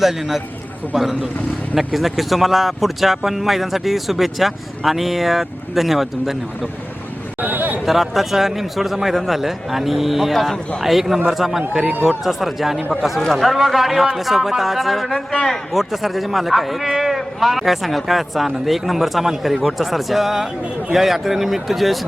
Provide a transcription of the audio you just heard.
झाली ना, खूप आनंद होतो. नक्कीच नक्कीच, तुम्हाला पुढच्या पण मैदानासाठी शुभेच्छा आणि धन्यवाद धन्यवाद. ओके. तर आत्ताच निमसोडचं मैदान झालं आणि एक नंबरचा मानकरी घोटचा सर्जा आणि बकासूर झाला आणि आपल्यासोबत आज घोटचा सर्जाचे मालक आहेत. काय सांगाल, काय आजचा आनंद, एक नंबरचा मानकरी घोटचा सर्जा? या यात्रेनिमित्त जे.